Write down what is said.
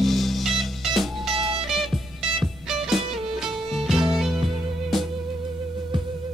(no speech)